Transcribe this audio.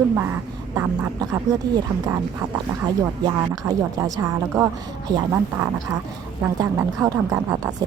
ขึ้นมาตามนัดนะคะ เพื่อที่จะทำการผ่าตัดนะคะ หยอดยานะคะ หยอดยาชา แล้วก็ขยายม่านตานะคะ หลังจากนั้นเข้าทำการผ่าตัดเสร็จ